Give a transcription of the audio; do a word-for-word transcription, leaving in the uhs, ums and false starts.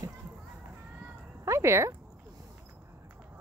Hi, Bear.